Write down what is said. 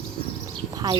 ไผ่